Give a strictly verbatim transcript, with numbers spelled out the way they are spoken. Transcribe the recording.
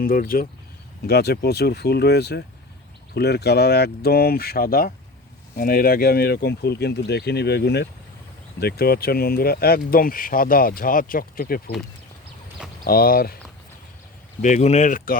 সৌন্দর্য। গাছে প্রচুর ফুল রয়েছে, ফুলের কালার একদম সাদা। মানে এর আগে আমি এরকম ফুল কিন্তু দেখিনি বেগুনের। দেখতে পাচ্ছেন বন্ধুরা, একদম সাদা ঝা চকচকে ফুল। আর বেগুনের।